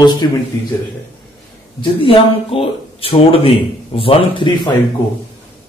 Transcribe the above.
Positive integer है। यदि हमको छोड़ दें 135 को।